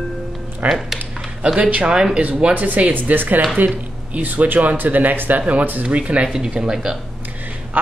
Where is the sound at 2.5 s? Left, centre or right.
Right; by 7.0 s centre.